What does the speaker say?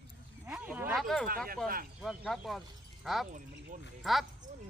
ขอบคุณครับเร็วครับก่อนครับก่อนครับ ครับ